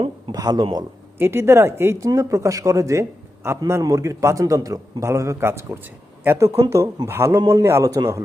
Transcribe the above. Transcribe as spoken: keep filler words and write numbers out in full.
ভালো মল। এটি দ্বারা এই চিহ্ন প্রকাশ করে যে আপনার মুরগির পাচনতন্ত্র ভালোভাবে কাজ করছে। এতক্ষণ তো ভালো মল নিয়ে আলোচনা হলো।